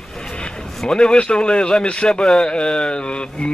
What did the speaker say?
Вони виставили замість себе.